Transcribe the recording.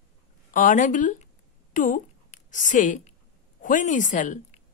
Unable to say when we shall.